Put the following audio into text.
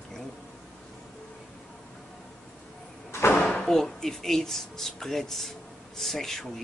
You know? Or if AIDS spreads sexually.